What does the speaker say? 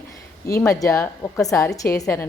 ఈ మధ్య ఒక్కసారి చేశాను.